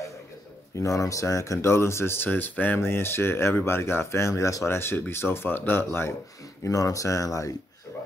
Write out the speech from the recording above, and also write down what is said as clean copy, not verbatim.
You know what I'm saying? Condolences to his family and shit. Everybody got family. That's why that shit be so fucked up. Like, you know what I'm saying? Like,